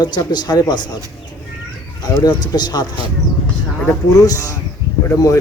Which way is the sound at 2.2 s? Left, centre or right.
Left.